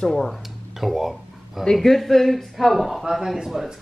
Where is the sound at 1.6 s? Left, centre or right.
Centre.